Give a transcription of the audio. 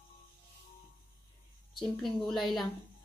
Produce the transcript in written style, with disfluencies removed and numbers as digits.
Simpleng gulay lang.